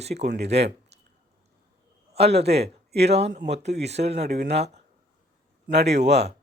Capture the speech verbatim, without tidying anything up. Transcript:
ಕೊಂಡಿದೆ. ಅಲ್ಲದೆ ಇರಾನ್ ಮತ್ತು ಇಸ್ರೇಲ್ ನಡುವಿನ ನಡೆಯುವ.